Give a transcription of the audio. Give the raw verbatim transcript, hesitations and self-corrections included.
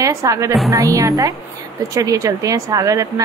है, सागर रत्ना ही आता है। तो चलिए चलते हैं सागर रत्ना।